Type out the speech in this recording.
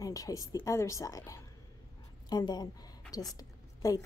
And trace the other side. And then just lay